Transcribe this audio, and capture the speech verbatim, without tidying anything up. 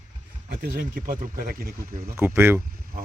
А ти Женьки патрубка так і не купив, да? Купив.